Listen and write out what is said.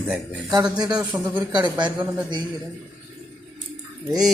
দেখবেন। কাটে এটা সুন্দর করে কাটে বাইর করে না দিই এটা। এই।